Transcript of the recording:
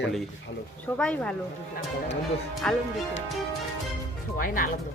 সবাই ভালো, আনন্দিত। সবাই না আনন্দ।